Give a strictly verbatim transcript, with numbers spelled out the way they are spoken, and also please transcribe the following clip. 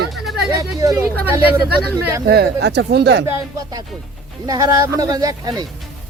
হ্যাঁ, আচ্ছা, ফোন দেন। কথা কই না, হেরা মনে করেন একখানে।